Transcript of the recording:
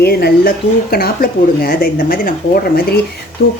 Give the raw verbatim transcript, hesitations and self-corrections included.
நல்லா தூக்கனாப்பில் போடுங்க. அதை இந்த மாதிரி நான் போடுற மாதிரி தூக்க.